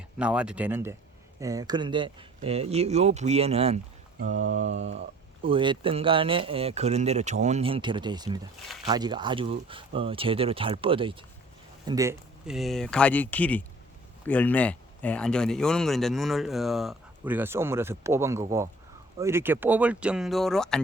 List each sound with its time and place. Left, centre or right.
0.2 s speech: centre